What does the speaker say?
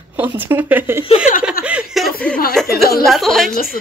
Wat doen wij? Koffie maken. Dat is letterlijk.